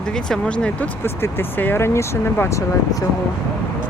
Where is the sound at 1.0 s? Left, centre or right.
Left.